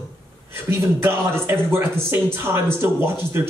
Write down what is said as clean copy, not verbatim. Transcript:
But even God is everywhere at the same time and still watches their